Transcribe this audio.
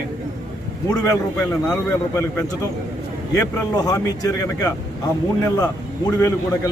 3,000 రూపాయలను 4,000 రూపాయలకు పెంచడం, ఏప్రిల్లో హామీ ఇచ్చారు కనుక ఆ 3 నెలల 3,000 కూడా.